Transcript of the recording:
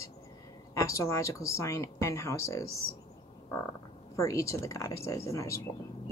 astrological sign and houses for each of the goddesses, and there's four.